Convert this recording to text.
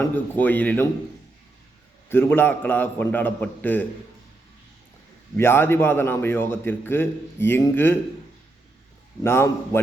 4 கோயிலிலும் திருவிழாக்களாக கொண்டாடப்பட்டு வியாதிபாத நாம யோகத்திற்கு இங்கு நாம்.